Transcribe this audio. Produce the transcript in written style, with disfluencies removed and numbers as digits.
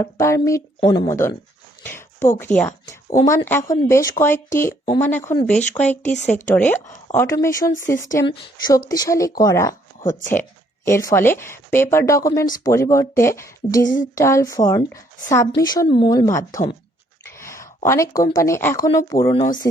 Permit অনুমোদন প্রক্রিয়া। Oman এখন বেশ কয়েকটি সেক্টরে অটোমেশন সিস্টেম শক্তিশালী করা হচ্ছে। এর ফলে পেপার ডকুমেন্টস পরিবর্তে digital form submission মূল মাধ্যম। অনেক কোম্পানি এখনও পুরনো।